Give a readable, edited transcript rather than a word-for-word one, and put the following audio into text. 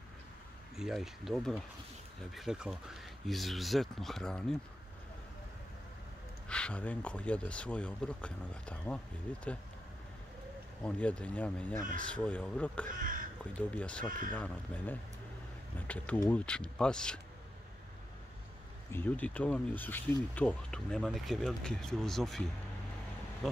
I ja ih dobro, ja bih rekao, izuzetno hranim. Šarenko jede svoj obrok, eno ga tamo, vidite. On jede njame, njame svoj obrok koji dobija svaki dan od mene. Znači, tu ulični pas. I ljudi, to vam je u suštini to. Tu nema neke velike filozofije.